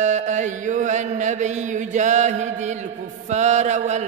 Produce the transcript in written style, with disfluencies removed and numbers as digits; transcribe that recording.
أيها النبي جاهد الكفار.